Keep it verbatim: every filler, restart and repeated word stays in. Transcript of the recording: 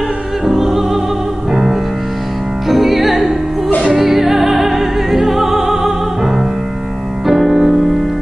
Quien pudiera.